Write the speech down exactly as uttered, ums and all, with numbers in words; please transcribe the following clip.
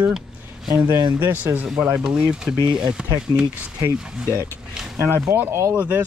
And then this is what I believe to be a Technics tape deck. And I bought all of this.